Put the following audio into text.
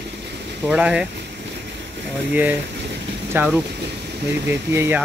तोड़ा है। और ये चारू मेरी बेटी है, ये।